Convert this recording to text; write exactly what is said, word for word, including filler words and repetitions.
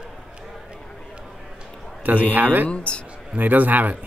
Does he have it? No, he doesn't have it.